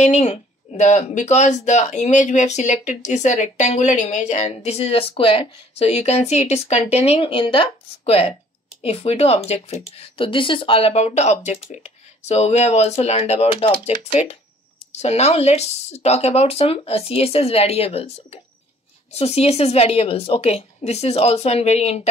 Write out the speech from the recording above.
Because the image we have selected is a rectangular image and this is a square, so you can see it is containing in the square if we do object fit. So this is all about the object fit. So we have also learned about the object fit. So now let's talk about some CSS variables. Okay, so CSS variables. Okay, this is also a very